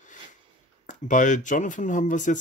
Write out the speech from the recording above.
Bei Jonathan haben wir es jetzt.